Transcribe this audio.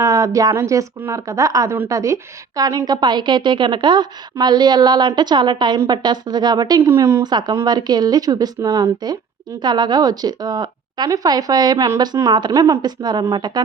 ధ్యానం చేసుకున్నారు కదా, అది ఉంటుంది. కానీ ఇంకా పైకి అయితే కనుక మళ్ళీ వెళ్ళాలంటే చాలా టైం పట్టేస్తుంది కాబట్టి ఇంక మేము సగం వరకు వెళ్ళి చూపిస్తున్నాను అంతే. ఇంకా అలాగా వచ్చి కానీ 5 మెంబర్స్ మాత్రమే పంపిస్తున్నారు అనమాట.